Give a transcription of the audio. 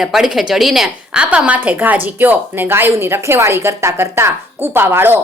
પડખે ચડીને આપા માથે ઘા ઝીક્યો ને ગાયોની રખેવાળી કરતા કરતા કૂપાવાળો.